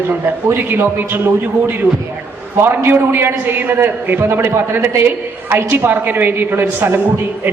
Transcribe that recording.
1 കിലോമീറ്ററിന് 1 കോടി രൂപയാണ്. വാറന്റിയോടുകൂടിയാണ് ചെയ്യുന്നത്. ഇപ്പൊ നമ്മൾ പത്തനംതിട്ടയിൽ IT പാർക്കിന് വേണ്ടിയിട്ടുള്ള ഒരു സ്ഥലം കൂടി.